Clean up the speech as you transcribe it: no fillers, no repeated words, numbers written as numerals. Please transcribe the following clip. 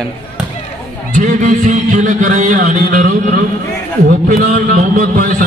JVC Kilakarai அணியினரும் Oppilan Mohammed boys.